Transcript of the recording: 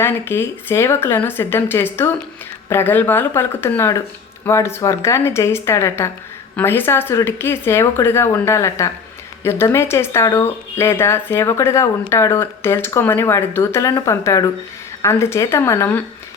యుద్ధానికి సేవకులను సిద్ధం చేస్తూ ప్రగల్భాలు పలుకుతున్నాడు. వాడు స్వర్గాన్ని జయిస్తాడట. మహిషాసురుడికి సేవకుడిగా ఉండాలట. యుద్ధమే చేస్తాడో లేదా సేవకుడిగా ఉంటాడో తేల్చుకోమని వాడి దూతలను పంపాడు. అందుచేత మనం